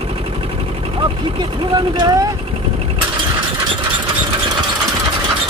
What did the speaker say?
아, 깊게 들어가는데?